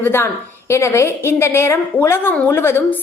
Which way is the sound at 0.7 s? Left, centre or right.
Left.